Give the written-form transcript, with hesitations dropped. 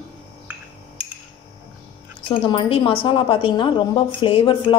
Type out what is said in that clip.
So இந்த மந்தி மசாலா பார்த்திங்கன்னா ரொம்ப ஃப்ளேவர்ஃபுல்லாக.